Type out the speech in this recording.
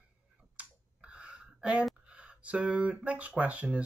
And so next question is.